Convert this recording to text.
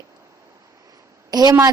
हे.